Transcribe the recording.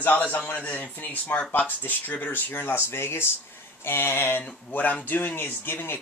Gonzalez. I'm one of the Infinity Smartbox distributors here in Las Vegas. And what I'm doing is giving a